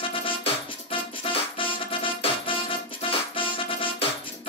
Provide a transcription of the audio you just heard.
(no speech)